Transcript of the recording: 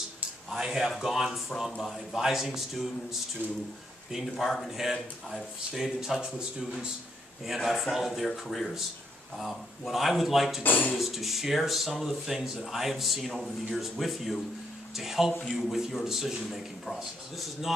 I have gone from advising students to being department head. I've stayed in touch with students and I've followed their careers. What I would like to do is to share some of the things that I have seen over the years with you to help you with your decision-making process. This is not